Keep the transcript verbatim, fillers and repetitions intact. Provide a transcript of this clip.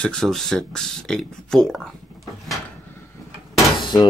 six oh six eight four. So.